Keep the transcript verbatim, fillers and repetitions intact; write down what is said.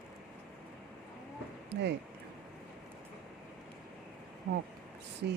นี่ หกสี่